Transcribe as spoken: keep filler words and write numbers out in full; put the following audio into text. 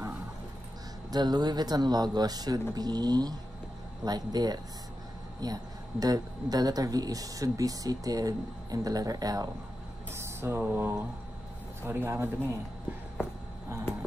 The Louis Vuitton logo should be like this. Yeah, the, the letter V is, should be seated in the letter L. So, sorry ah, madumi. Uh,